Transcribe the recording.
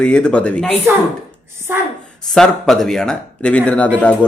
ഏത് പദവി? സർ പദവിയാണ് രവീന്ദ്രനാഥ് ടാഗോർ.